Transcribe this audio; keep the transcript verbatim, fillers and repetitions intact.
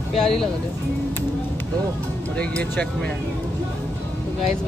प्यारी लग रही है। दो और एक ये चेक में है। तो गाइस।